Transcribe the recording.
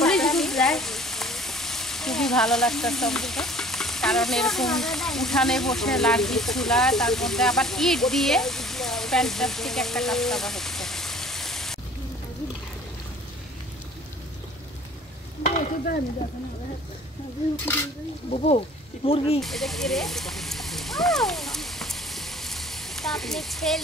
খুবই ভালো লাগতেছে অবশ্য, কারণ এরকম উঠানে বসে লার্কি চুলা, তার মধ্যে আবার ইট দিয়ে ফ্যান্টাস্টিক একটা কাজ করা হচ্ছে। বুবু মুরগি। আপনি।